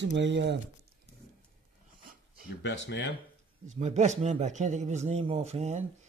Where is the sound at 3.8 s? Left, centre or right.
Right.